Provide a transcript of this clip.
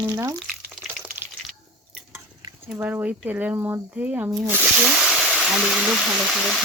নিলাম। এবার ওই তেলের মধ্যেই আমি হচ্ছে আলুগুলো ভালো করে।